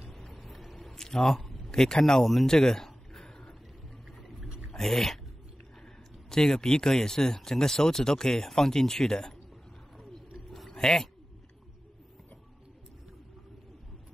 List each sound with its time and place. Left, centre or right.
0.1 s a sound: centre
1.7 s speech: centre
2.4 s a sound: centre
4.6 s speech: centre
6.3 s speech: centre
10.7 s speech: centre